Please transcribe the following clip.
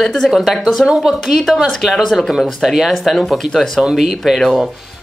Lentes de contacto son un poquito más claros de lo que me gustaría, están un poquito de zombie, pero